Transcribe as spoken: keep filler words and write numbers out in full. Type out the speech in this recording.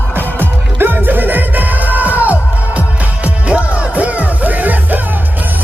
늘 준비되어 있나요? One, two, three, let's go!